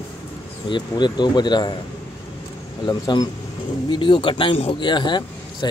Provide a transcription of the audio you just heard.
ये पूरे 2 बज रहा है, lump sum video का टाइम हो गया है।